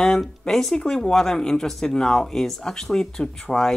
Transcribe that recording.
And basically what I'm interested now is actually to try